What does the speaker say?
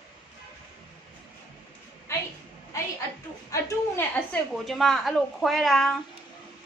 အဲ့အတုနဲ့အစစ်ကိုကျမအဲ့လိုခွဲတာ။